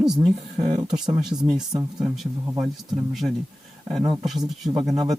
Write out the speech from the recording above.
Z nich utożsamia się z miejscem, w którym się wychowali, w którym żyli. No, proszę zwrócić uwagę, nawet